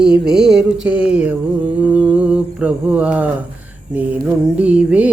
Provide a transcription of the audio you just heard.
వేరు చేయవు ప్రభువా, నీ నుండి.